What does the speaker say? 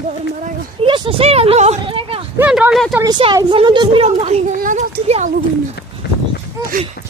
Dormo, raga. Io stasera andrò. Io andrò a letto alle 6, ma non dormirò mai. Nella notte di Halloween.